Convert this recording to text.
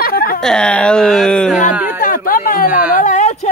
Mi tita, tómala, no la eche.